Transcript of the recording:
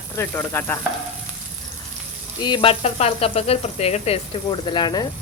Butter ഇട്ട് കൊടുക്കാം കേട്ടോ. ഈ ബട്ടർ പാൽക്കപ്പയ്ക്ക് ഒരു പ്രത്യേക ടേസ്റ്റ് കൂടുതലാണ്.